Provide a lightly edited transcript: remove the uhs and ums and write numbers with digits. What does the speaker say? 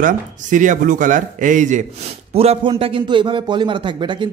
Syria blue colour. এই যে পুরা ফোনটা কিন্তু এইভাবে পলিমার থাকবে, এটা কিন্তু।